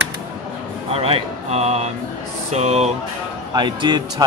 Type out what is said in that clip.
All right, so I did